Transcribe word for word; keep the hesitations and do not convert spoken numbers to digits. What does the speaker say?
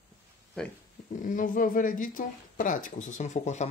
Bem, no meu veredito, prático. Se você não for cortar